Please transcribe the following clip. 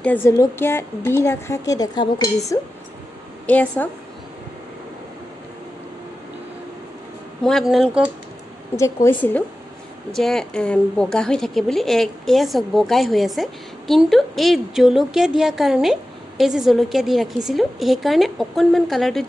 এতিয়া জলকীয়া দি ৰাখাকৈ দেখাব খুজিছোঁ। এয়া চাওক, মই আপোনালোকক যে কৈছিলোঁ যে বগা হৈ থাকে বুলি, এয়া চাওক বগাই হৈ আছে। কিন্তু এই জলকীয়া দিয়াৰ কাৰণে, এই যে জলকীয়া দি ৰাখিছিলোঁ, সেইকাৰণে অকণমান কালাৰটো।